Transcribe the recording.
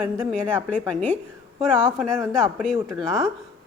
வந்து மேலே அப்ளை பண்ணி ஒரு 1/2 அன் ஹவர் வந்து அப்படியே விட்டுடலாம்.